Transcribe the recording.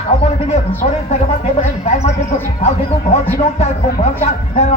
เอามาเลยทีเดียวตอนนี้ใส่กันมาเต็มแรงแสงมาเต็มสุดเท้าสีตุ้มทองพี่น้องใจผมเพิ่มจังแน่นอน